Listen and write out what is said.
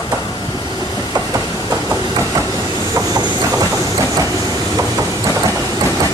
(no speech)